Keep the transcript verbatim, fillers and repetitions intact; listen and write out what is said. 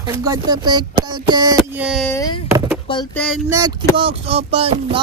तो गाइस पे पैक करके ये खोलते next box open.